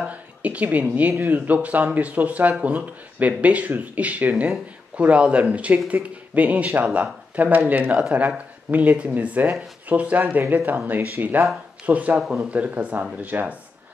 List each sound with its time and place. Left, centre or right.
0.0 s speech: right